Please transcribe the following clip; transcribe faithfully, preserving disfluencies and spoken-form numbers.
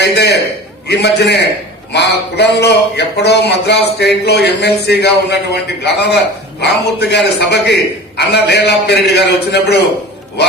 అయితే ఈ మధ్యనే మా కులంలో ఎప్పుడో మద్రాస్ స్టేట్ లో ఎమ్మెల్సీగా ఉన్నటువంటి గణర రామ్మూర్తి గారి సభకి అన్న లేళ్ల అప్పిరెడ్డి గారు వచ్చినప్పుడు.